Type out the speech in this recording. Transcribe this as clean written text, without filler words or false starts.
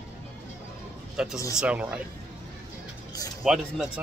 That doesn't sound right. Why doesn't that sound